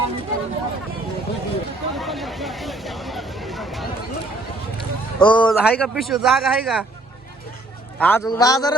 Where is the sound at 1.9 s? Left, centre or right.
Centre.